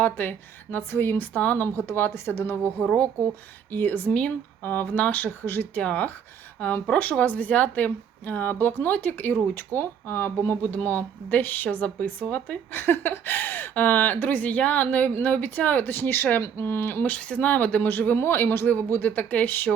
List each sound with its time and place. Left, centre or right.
0.0 s speech: left
1.4 s a woman's voice: left
1.6 s a woman's voice: left
2.8 s speech: centre
3.7 s a woman's voice: left
10.6 s a woman's voice: left
12.7 s speech: left
17.1 s a woman's voice: centre